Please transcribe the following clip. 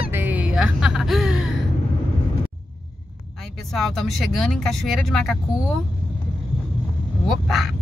Odeia. Aí, pessoal, estamos chegando em Cachoeira de Macacu. Opa!